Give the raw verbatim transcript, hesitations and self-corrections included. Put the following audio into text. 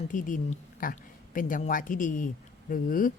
ที่ดินค่ะ เป็นจังหวะที่ดี หรือ